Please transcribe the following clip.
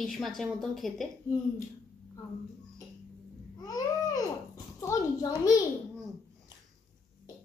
ইলিশ মাছের মতন খেতে। So yummy.